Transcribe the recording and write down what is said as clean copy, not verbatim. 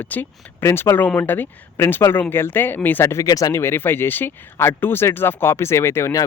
వచ్చి principal room ఉంటుంది. Principal రూమ్కి వెళ్తే మీ సర్టిఫికేట్స్ అన్ని వెరిఫై చేసి ఆ 2 sets of copies ఏవైతే ఉన్నాయో.